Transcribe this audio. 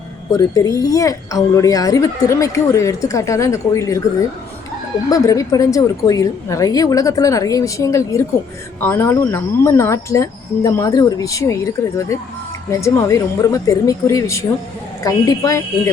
ஒரு பெரிய அவங்களுடைய அறிவு திறமைக்கு ஒரு எடுத்துக்காட்டாக தான் இந்த கோயில் இருக்குது. ரொம்ப பிரமிப்படைஞ்ச ஒரு கோயில். நிறைய உலகத்தில் நிறைய விஷயங்கள் இருக்கும். ஆனாலும் நம்ம நாட்டில் இந்த மாதிரி ஒரு விஷயம் இருக்கிறது வந்து நிஜமாவே ரொம்ப ரொம்ப பெருமைக்குரிய விஷயம். கண்டிப்பாக இந்த.